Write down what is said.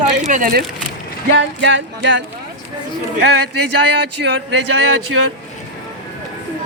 Takip edelim. Gel gel gel. Evet, Recai açıyor. Recai açıyor.